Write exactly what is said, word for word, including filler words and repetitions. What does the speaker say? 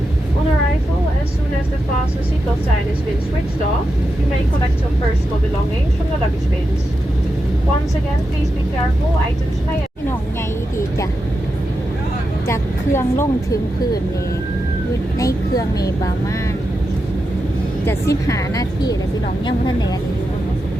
On arrival, as soon as the fasten seatbelt sign has been switched off, you may collect some personal belongings from the luggage bins. Once again, please be careful, items may พี่น้องใหญ่ดีจ้ะ จากเครื่องลงถึงพื้นนี่อยู่ในเครื่องนี่ประมาณ จะสิบหานาทีแล้วพี่น้องยังบ่ทันได้อันนี้อยู่